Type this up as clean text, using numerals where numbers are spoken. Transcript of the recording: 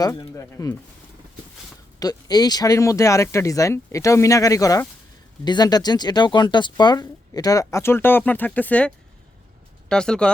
তো এই শাড়ির মধ্যে আরেকটা ডিজাইন, এটাও মিনাকারি করা, ডিজাইনটা চেঞ্জ, এটাও কন্ট্রাস্ট পার, এটার আঁচলটাও আপনার থাকতেছে টার্সেল করা।